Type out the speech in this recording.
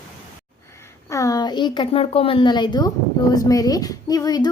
ಈಗ ಕಟ್ ಮಾಡ್ಕೊಂಬಂದ್ನಲ್ಲ, ಇದು ರೋಸ್ಮೇರಿ. ನೀವು ಇದು.